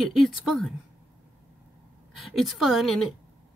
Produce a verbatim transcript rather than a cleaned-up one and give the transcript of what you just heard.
It's fun. It's fun, and it.